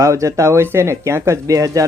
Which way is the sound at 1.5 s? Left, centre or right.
Right.